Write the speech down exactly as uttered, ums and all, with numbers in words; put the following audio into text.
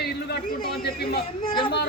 ఇల్లు కట్టుకుంటాం అని చెప్పి ఎంఆర్.